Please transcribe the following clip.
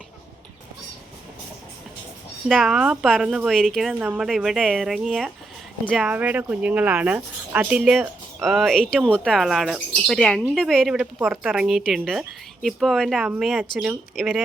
ഇതാ പറന്നു പോയിരിക്കുന്നത് നമ്മുടെ ഇവിടെ ഇറങ്ങിയ ജാവയുടെ കുഞ്ഞുങ്ങളാണ്. അതിൽ ഏറ്റവും മൂത്ത ആളാണ്. അപ്പോൾ രണ്ട് പേര് ഇവിടെ പുറത്തിറങ്ങിയിട്ടുണ്ട്. ഇപ്പോൾ അവന്റെ അമ്മയും അച്ഛനും ഇവരെ.